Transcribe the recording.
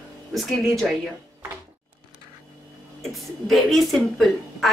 उसके लिए जाइए। It's very simple.